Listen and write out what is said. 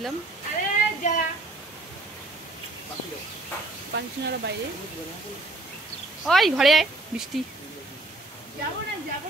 আরে যা পাখিনার বাইরে, ওই ঘরে আয়, বৃষ্টি। যাবো না, যাবো।